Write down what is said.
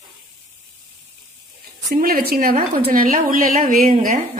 சிம்மில் வச்சிங்கன்னா தான் கொஞ்சம் நல்லா உள்ளெல்லாம் வேகுங்க.